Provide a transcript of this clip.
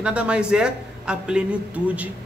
Nada mais é a plenitude.